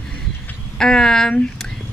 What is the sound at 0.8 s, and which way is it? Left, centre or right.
Speech, centre.